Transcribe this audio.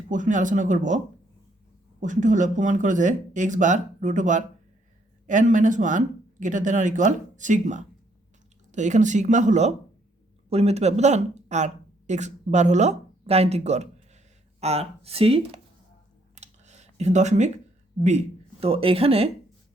প্রশ্ন নিয়ে আলোচনা করব। প্রশ্নটি হলো, প্রমাণ করো যে x bar root over n minus one greater than or equal sigma। তো এখানে সিগমা হলো পরিমিত ব্যবধান আর এক্স বার হলো গাণিতিক গড় আর সি এখানে দশমিক বি। তো এখানে।